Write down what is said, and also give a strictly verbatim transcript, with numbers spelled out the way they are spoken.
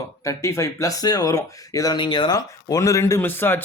Thirty five ப்ளஸ்ஸே வரும். இதில் நீங்கள் எதனா ஒன்று ரெண்டு மிஸ் ஆச்சு.